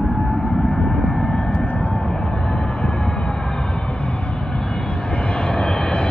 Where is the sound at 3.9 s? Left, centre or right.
Left.